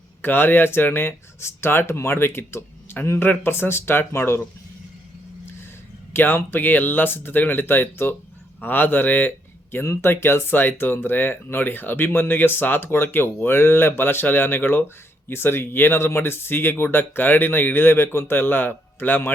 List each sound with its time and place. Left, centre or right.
0.2 s speech: left
6.1 s speech: left
9.8 s speech: left